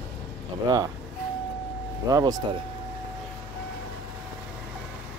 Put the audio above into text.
Dobra. Brawo, stary.